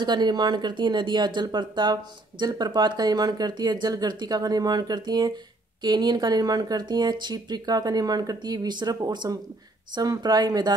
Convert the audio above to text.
का निर्माण करती है नदियाँ, जलप्रपात का निर्माण करती है, जलगर्तिका का निर्माण करती हैं, केनियन का निर्माण करती हैं, छिपरिका का निर्माण करती है, विसर्प और समप्राय मैदान।